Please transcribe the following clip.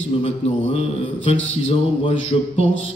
Maintenant, hein, 26 ans, moi je pense.